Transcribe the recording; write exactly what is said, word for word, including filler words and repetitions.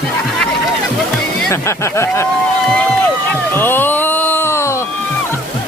โอ้